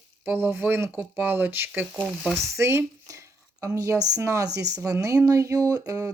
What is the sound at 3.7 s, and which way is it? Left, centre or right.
Speech, right.